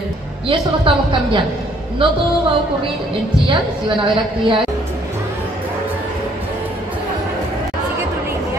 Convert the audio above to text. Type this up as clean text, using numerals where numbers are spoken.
Y eso lo estamos cambiando. No todo va a ocurrir en Chillán, si van a haber actividades. Sigue tu línea.